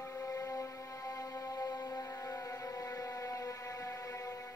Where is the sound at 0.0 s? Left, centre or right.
Left.